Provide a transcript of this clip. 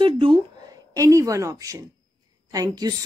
Do any one option. Thank you.